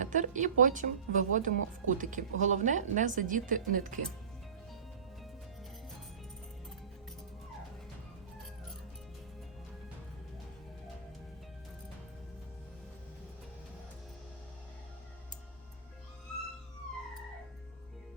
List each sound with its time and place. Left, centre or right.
0.0 s speech: right